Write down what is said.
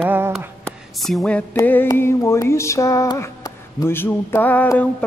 Se um ET e um orixá nos juntaram.